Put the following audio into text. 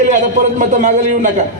आता परत मतं मागायला येऊ नका.